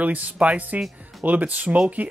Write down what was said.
Really spicy, a little bit smoky.